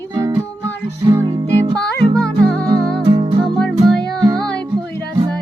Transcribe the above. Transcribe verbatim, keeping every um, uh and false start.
তোমার সইতে পারবা না, আমার মায়ায় পইরা।